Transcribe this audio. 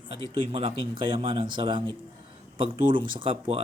At ito'y malaking kayamanan sa langit. Pagtulong sa kapwa.